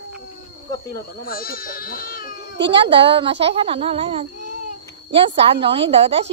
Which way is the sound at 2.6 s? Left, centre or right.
Centre.